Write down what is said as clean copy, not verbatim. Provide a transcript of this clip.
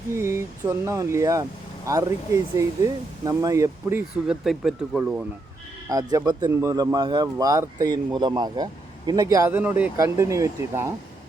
சொன்னோம் இல்லையா, அறிக்கை செய்து நம்ம எப்படி சுகத்தை பெற்றுக்கொள்வோன்னு, ஜெபத்தின் மூலமாக, வார்த்தையின் மூலமாக. இன்றைக்கி அதனுடைய கண்டினியூட்டி தான்.